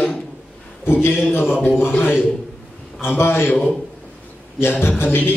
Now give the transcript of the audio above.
Kujenga maboma hayo ambayo yatakamilika.